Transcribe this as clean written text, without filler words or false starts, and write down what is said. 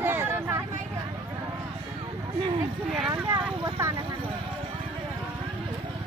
एकछिन हेर।